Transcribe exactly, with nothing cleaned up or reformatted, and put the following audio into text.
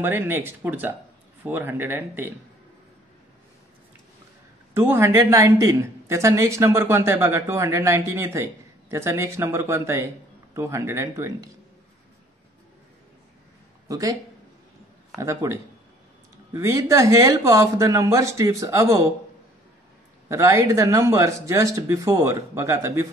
आहे नेक्स्ट पुढचा four hundred and ten two hundred nineteen त्याचा नेक्स्ट नंबर कोणता आहे बघा two hundred nineteen इथे आहे त्याचा नेक्स्ट नंबर कोणता आहे two hundred and twenty okay आता पुढे with the help of the number strips above write the numbers just before बघा आता बिफोर.